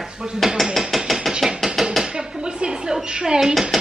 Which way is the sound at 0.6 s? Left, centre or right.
Centre.